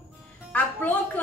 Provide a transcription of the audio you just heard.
A